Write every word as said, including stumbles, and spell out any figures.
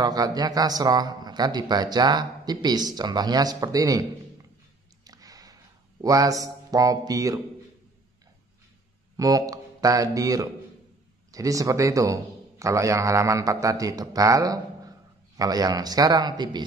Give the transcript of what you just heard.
Harokatnya kasroh, maka dibaca tipis. Contohnya seperti ini. Wastabir, muqtadir. Jadi seperti itu. Kalau yang halaman empat tadi tebal, kalau yang sekarang tipis.